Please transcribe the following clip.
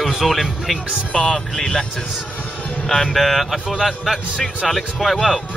It was all in pink sparkly letters, and I thought that suits Alex quite well.